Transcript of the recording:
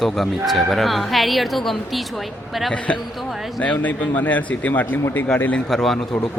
તો ગમી જ છે, બરાબર? હા, હેરિયર તો ગમતી જ હોય, બરાબર? એવું તો હોય જ. નહીં, એવું નહીં, પણ મને યાર સિટીમાં આટલી મોટી ગાડી લઈને ફરવાનું થોડુંક.